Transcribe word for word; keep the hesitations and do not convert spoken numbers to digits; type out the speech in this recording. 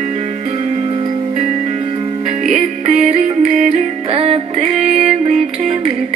ये तेरी मेरी बातें, ये मीठे मीठे।